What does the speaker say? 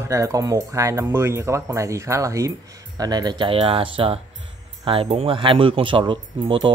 Đây là con 1250 nha các bác, con này thì khá là hiếm. Ở này là chạy 24 20 con sò mô tô.